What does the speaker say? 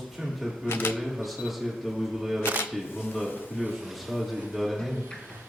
Tüm tedbirleri hassasiyetle uygulayarak ki bunda biliyorsunuz sadece idarenin